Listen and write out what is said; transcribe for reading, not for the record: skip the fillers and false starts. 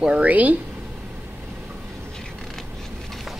Worry.